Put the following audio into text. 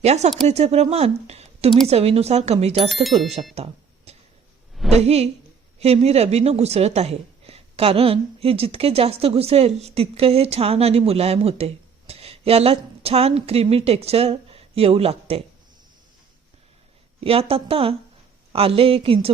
या साखरेचे प्रमाण तुम्ही चवीनुसार कमी जास्त करू शकता. दही हे मी रबीनं घुसळत आहे, कारण हे जितके जास्त घुसळेल तितकं हे छान आणि मुलायम होते. याला छान क्रीमी टेक्स्चर येऊ लागते. यात आता आले 1 इंच.